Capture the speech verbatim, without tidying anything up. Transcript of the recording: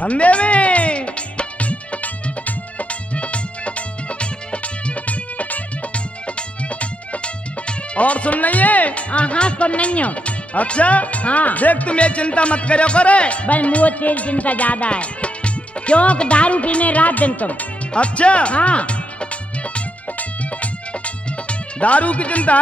धंधे में। और सुन नहीं है? हाँ हाँ सुन नहीं हो। अच्छा। हाँ। देख तुम ये चिंता मत करो करे। भाई मुझे तेरी चिंता ज्यादा है, क्योंकि दारू पीने रात दिन तुम। अच्छा। हाँ। दारू की चिंता।